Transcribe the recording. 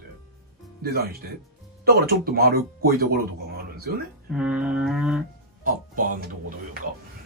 デザインして。だからちょっと丸っこいところとかがあるんですよね。アッパーのとこというか。